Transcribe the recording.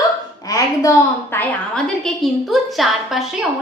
একদম। তাই আমাদেরকে কিন্তু চারপাশে।